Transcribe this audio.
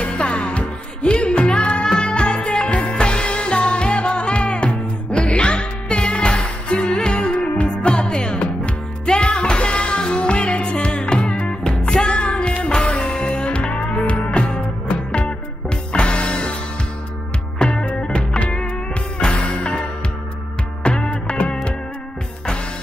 Five. You know I lost every friend I ever had. Nothing left to lose but them downtown wintertime Sunday morning blues.